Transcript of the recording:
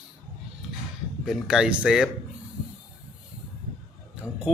เป็นไกเซฟ ทั้งคู่